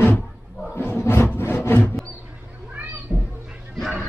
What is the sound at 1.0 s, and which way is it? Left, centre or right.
Rub, left.